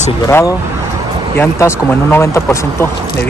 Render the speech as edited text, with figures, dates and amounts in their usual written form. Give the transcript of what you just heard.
Silverado, llantas como en un 90% de